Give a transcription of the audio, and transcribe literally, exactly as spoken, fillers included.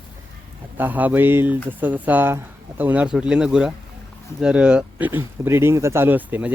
आता हा बैल जसा जसा आता उन्हाळ सुटले ना गुरा, जर ब्रिडिंग तर चालू असते म्हणजे.